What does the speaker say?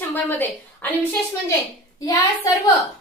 100 मध्ये. आणि विशेष म्हणजे या सर्व